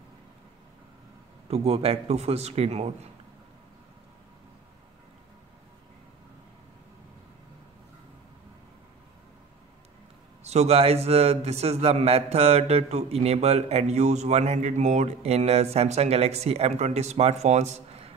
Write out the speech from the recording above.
To go back to full screen mode. So guys, this is the method to enable and use one-handed mode in Samsung Galaxy M20 smartphones.